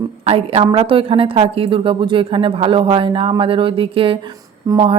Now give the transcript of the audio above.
আমরা তো এখানে থাকি, দুর্গাপুজো এখানে ভালো হয় না। আমাদের ওইদিকে।